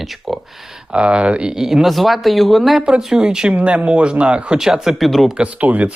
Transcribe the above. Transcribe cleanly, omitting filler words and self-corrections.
І назвати його непрацюючим не можна, хоча це підробка 100%.